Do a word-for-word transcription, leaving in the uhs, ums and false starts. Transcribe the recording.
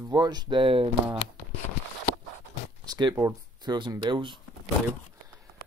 Watched uh, my skateboard Fuels and Bells video.